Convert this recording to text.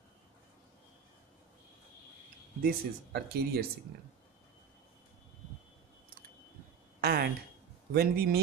This is our carrier signal. And when we